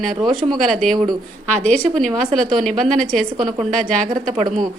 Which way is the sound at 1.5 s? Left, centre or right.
Right.